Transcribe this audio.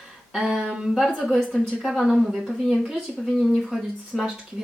Bardzo go jestem ciekawa, no mówię, powinien kryć i powinien nie wchodzić w zmarszczki.